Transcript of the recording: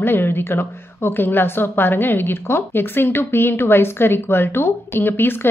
எழுதிக்கணும். ஓகேங்களா? ஸோ பாருங்கள், எழுதியிருக்கோம். X into p into y square equal to இங்கே பி ஸ்கொயர்.